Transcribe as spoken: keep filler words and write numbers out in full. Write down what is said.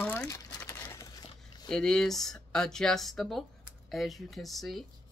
On. It is adjustable, as you can see.